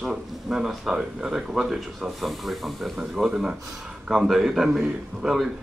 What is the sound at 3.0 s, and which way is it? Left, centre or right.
Speech, centre.